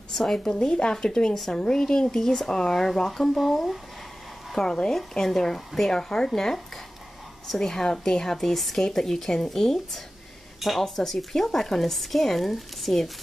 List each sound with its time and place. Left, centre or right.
0.1 s a woman's voice: centre
0.5 s a woman's voice: left; by 13.1 s centre